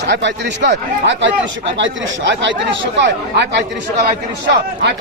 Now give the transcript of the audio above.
আয় 35 কয়, আয় 3500 কয়, 3500, আয় 3500 কয়, আয় 3500 কয়, 3500, আয়।